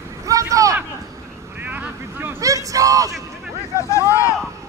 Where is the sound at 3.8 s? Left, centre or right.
Left.